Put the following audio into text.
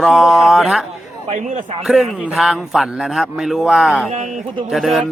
รอนะฮะ ไปมือละสาม ครึ่งทางฝันแล้วนะครับ ไม่รู้ว่า จะเดิน